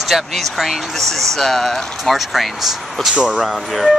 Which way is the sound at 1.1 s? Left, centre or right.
Centre.